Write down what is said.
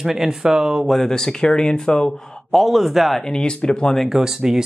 info, whether the security info, all of that in a UCP deployment goes to the